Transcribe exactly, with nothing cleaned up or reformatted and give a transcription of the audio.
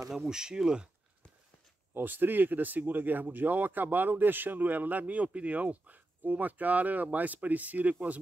Na mochila austríaca da Segunda Guerra Mundial, acabaram deixando ela, na minha opinião, com uma cara mais parecida com as